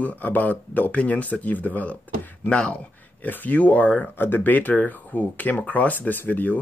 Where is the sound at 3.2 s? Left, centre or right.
Left.